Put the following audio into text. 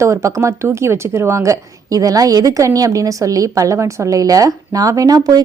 ஒரு பக்கமா தூக்கி வச்சுக்கிருவாங்க. இதெல்லாம் எதுக்கு அண்ணி அப்படின்னு சொல்லி பல்லவன் சொல்லையில, நான் வேணா போய்